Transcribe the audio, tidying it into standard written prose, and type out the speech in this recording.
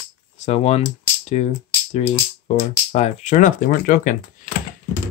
So 1, 2, 3, 4, 5. Sure enough, they weren't joking.